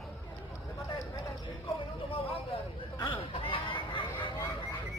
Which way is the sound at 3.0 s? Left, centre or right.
Left.